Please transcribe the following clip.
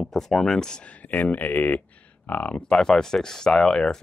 Performance in a 5.56 style AR-15.